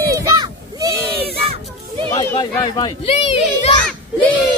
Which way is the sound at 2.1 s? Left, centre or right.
Centre.